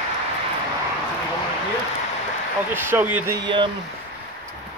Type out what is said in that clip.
Here. I'll just show you the.